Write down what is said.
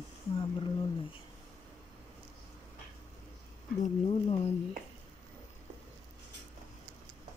Mga burluloy. Burluloy.